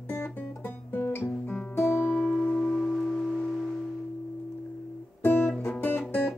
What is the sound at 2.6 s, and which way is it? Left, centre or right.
Singing bowl, centre.